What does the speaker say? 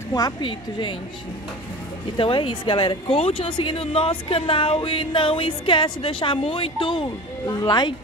Com apito, gente. Então é isso, galera. Continua seguindo o nosso canal e não esquece de deixar muito like.